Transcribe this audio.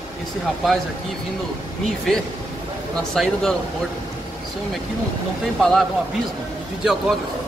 Esse rapaz aqui vindo me ver na saída do aeroporto. Esse homem aqui não tem palavra, é um abismo de pedir autógrafo.